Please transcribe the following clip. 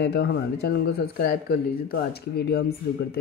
तो हमारे चैनल को सब्सक्राइब कर लीजिए। तो आज की वीडियो हम शुरू करते हैं।